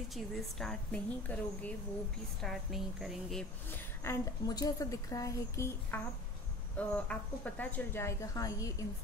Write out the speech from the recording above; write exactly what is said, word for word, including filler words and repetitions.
चीज़ें स्टार्ट नहीं करोगे वो भी स्टार्ट नहीं करेंगे। एंड मुझे ऐसा दिख रहा है कि आप आपको पता चल जाएगा, हाँ ये इंसान।